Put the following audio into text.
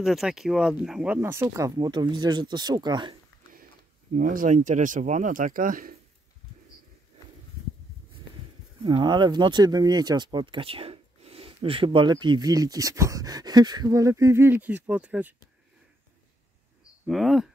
Taki ładna, ładna suka, bo to widzę, że to suka. No, zainteresowana taka. No, ale w nocy bym nie chciał spotkać. Już chyba lepiej wilki spotkać. Już chyba lepiej wilki spotkać. No.